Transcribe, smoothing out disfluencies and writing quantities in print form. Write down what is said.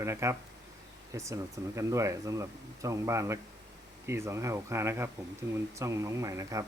นะครับ ช่วยสนับสนุนกันด้วยสำหรับช่องบ้านลัก กี้2565นะครับผมซึ่งเป็นช่องน้องใหม่นะครับ